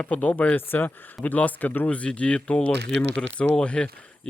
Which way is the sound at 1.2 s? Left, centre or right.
Left.